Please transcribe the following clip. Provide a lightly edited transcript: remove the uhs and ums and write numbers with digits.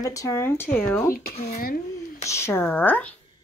Have a turn too. You can? Sure.